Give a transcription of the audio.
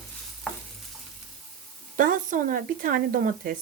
Daha sonra bir tane domates,